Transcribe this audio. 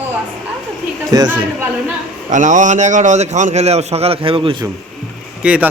আচ্ছা ঠিক আছে। ঠিক আছে। ভালো না। আর না, ওখানে 11টা বাজে খাওয়ান খাইলে আবার সকালে খাইব কোন সময়? কে?